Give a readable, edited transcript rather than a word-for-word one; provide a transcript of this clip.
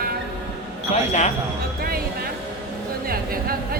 ใกล้นะ ใกล้นะเออเนี่ยเดี๋ยวถ้า